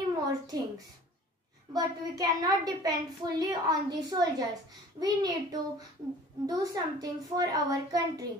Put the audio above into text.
More things. But we cannot depend fully on the soldiers. We need to do something for our country.